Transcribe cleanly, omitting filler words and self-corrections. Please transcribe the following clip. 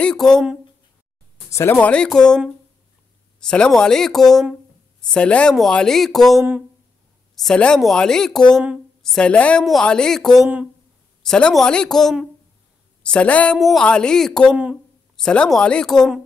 عليكم. سلام عليكم. سلام عليكم. سلام عليكم. سلام عليكم. سلام عليكم. سلام عليكم. سلام عليكم. سلام عليكم.